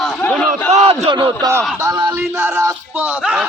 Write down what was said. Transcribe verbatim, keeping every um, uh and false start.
জনতা জনতা। দালালি না রাজপথ।